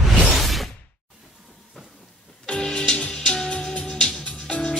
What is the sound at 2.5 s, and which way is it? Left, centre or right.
Music, centre.